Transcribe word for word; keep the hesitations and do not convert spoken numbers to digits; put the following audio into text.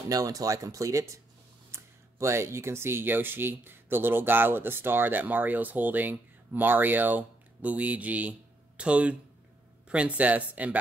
Know until I complete it. But you can see Yoshi, the little guy with the star that Mario's holding, Mario, Luigi, Toad, Princess, and